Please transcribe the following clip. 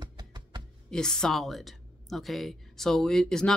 is solid. Okay, so it's not.